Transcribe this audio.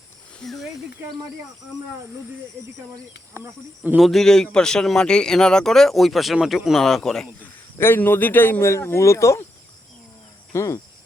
কিন্তু এই দিককার মাটি আমরা নদীর এদিককার মাটি আমরা করি। নদীর এই পাশের মাটি এনারা করে, ওই পাশের মাটি ওনারা করে। এই নদীটাই মূলত। হুম।